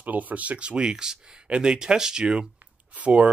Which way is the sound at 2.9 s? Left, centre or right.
Right.